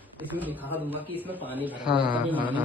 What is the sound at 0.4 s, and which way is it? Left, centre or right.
Speech, centre.